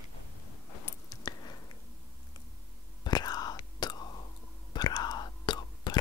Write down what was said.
Prato, Prato,